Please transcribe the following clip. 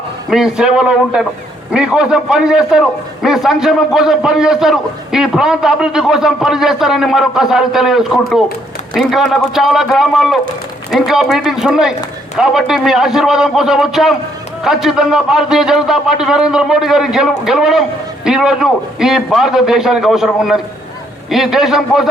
మీ సేవలో ఉంటాను, మీకోసం పనిచేస్తారు, మీ సంక్షేమం కోసం పనిచేస్తారు, ఈ ప్రాంత అభివృద్ధి కోసం పనిచేస్తారని మరొకసారి తెలియజేసుకుంటూ, ఇంకా నాకు చాలా గ్రామాల్లో ఇంకా మీటింగ్స్ ఉన్నాయి కాబట్టి మీ ఆశీర్వాదం కోసం వచ్చాం. ఖచ్చితంగా భారతీయ జనతా పార్టీ నరేంద్ర మోడీ గారి గెలవడం ఈరోజు ఈ భారతదేశానికి అవసరం ఉన్నది. ఈ దేశం కోసం.